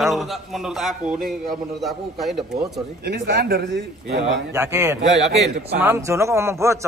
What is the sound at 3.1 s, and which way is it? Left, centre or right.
A man's voice, right.